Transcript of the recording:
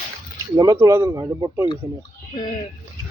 লম্বা তোলা না, এটা বট্ট হয়ে গেছে না।